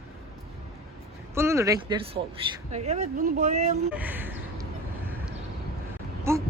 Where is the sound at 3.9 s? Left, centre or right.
Centre.